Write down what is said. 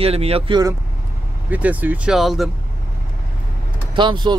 Sinyalimi yakıyorum. Vitesi 3'e aldım. Tam sol.